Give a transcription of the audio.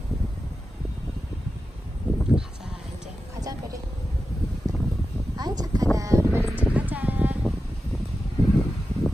가자, 이제 가자, 별이. 아이, 착하다. 우리 별이 이제 가자.